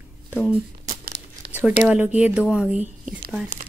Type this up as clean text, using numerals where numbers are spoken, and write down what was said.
तो छोटे वालों की ये दो आ गई इस बार।